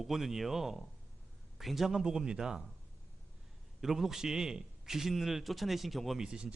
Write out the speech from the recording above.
보고는요, 굉장한 보고입니다. 여러분 혹시 귀신을 쫓아내신 경험이 있으신지